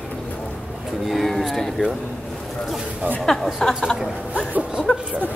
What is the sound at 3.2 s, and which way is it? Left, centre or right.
Speech, centre.